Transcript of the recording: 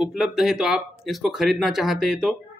उपलब्ध है। तो आप इसको खरीदना चाहते हैं तो।